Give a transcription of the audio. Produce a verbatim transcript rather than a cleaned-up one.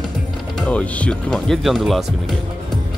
Oh shoot, come on, get it on the last spin again.